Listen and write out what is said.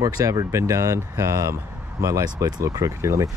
Work's ever been done. My license plate's a little crooked here. Let me.